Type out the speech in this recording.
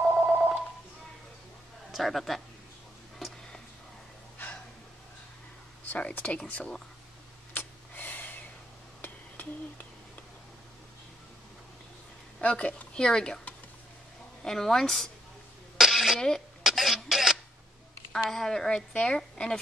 Sorry about that. Sorry, it's taking so long. Okay, here we go. And once you get it, I have it right there. And if